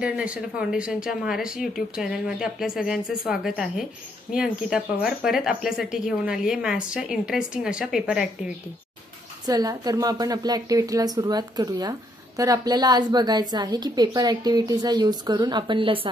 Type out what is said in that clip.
International फाउंडेशनच्या Maharashtra YouTube चॅनलमध्ये आपल्या सगळ्यांचं स्वागत आहे. मी अंकिता पवार परत आपल्यासाठी घेऊन आली आहे मॅथ्सच्या इंटरेस्टिंग अशा पेपर ॲक्टिव्हिटी. चला तर मग आपण आपल्या ॲक्टिव्हिटीला सुरुवात करूया. तर आपल्याला आज बघायचं आहे की पेपर ॲक्टिव्हिटीचा यूज करून आपण लसा.